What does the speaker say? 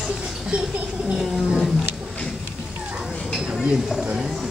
Caliente está, ¿no?